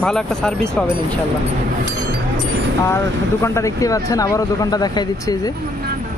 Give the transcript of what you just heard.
ভালো একটা সার্ভিস পাবেন ইনশাল্লাহ। আর দোকানটা দেখতেই পাচ্ছেন, আবারও দোকানটা দেখাই দিচ্ছি এই যে।